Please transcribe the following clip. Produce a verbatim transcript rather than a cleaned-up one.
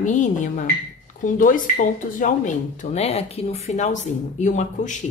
Mínima com dois pontos de aumento, né? Aqui no finalzinho, e uma colcheia.